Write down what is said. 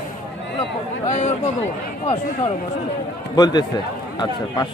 বলতেছে। আচ্ছা, 500।